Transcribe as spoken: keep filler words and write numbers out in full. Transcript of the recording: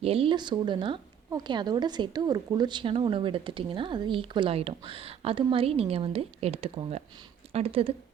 எள்ளு சூடுனா ஓகே, அதோடு சேர்த்து ஒரு குளிர்ச்சியான உணவு எடுத்துட்டிங்கன்னா அது ஈக்குவல் ஆகிடும். அது மாதிரி நீங்கள் வந்து எடுத்துக்கோங்க. அடுத்தது.